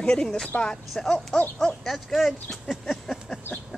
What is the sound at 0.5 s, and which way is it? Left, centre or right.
Speech, left.